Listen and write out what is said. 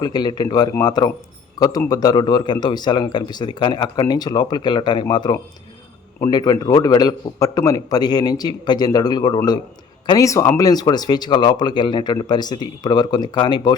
లోపలికి వెళ్ళేటువంటి వారికి మాత్రం గౌతమ్ బుద్ధ రోడ్డు వరకు ఎంతో విశాలంగా కనిపిస్తుంది. కానీ అక్కడి నుంచి లోపలికి వెళ్ళటానికి మాత్రం ఉండేటువంటి రోడ్డు వెడల్పు పట్టుమని 15 నుంచి 18 అడుగులు కూడా ఉండదు. కనీసం అంబులెన్స్ కూడా స్వేచ్ఛగా లోపలికి వెళ్ళినటువంటి పరిస్థితి ఇప్పటి వరకు ఉంది. కానీ.